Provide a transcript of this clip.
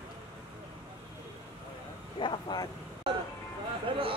क्या बात।